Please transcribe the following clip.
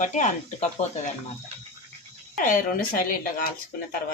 కాబట్టి అంటుకపోతుంది అనమాట. రెండు సైడ్లు ఇట్లా కాల్చుకున్న తర్వాత.